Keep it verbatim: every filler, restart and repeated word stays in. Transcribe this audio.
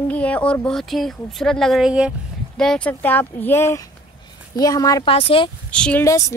है और बहुत ही खूबसूरत लग रही है। देख सकते हैं आप, ये ये हमारे पास है शील्डलेस।